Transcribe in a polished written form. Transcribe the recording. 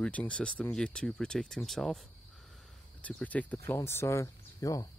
Rooting system yet to protect himself, to protect the plants. So yeah.